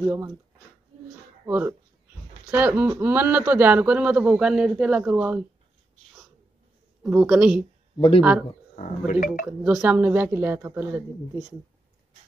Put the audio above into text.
दियो मन। और मन ने तो ध्यान को नहीं, मैं तो बहू का नेक तेला करवाओ भूख नहीं। बड़ी भूख। बड़ी भूख जो श्याम ने ब्याह के लिया था पहले दिन तीसरे।